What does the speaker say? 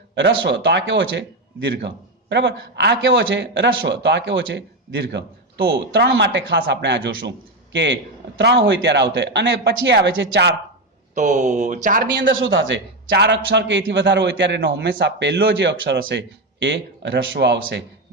રસ્વ, તો આ કેવો છે? દીર્ઘ, બરાબર? આ કેવો છે? રસ્વ, તો આ કેવો છે? દીર્ઘ. તો ત્રણ માટે ખાસ આપણે આ જોશું કે ત્રણ હોય ત્યારે આવશે. અને પછી આવે છે ચાર. તો ચારની અંદર શું થશે? ચાર અક્ષર કે એથી વધારે હોય ત્યારે એનો હંમેશા પહેલો જે અક્ષર હશે એ રસ્વ આવશે.